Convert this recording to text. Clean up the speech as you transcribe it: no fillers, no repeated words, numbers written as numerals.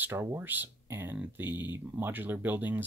Star Wars and the modular buildings.